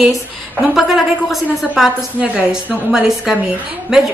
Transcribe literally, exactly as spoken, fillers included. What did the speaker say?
Is, nung pagkalagay ko kasi ng sapatos niya, guys, nung umalis kami, medyo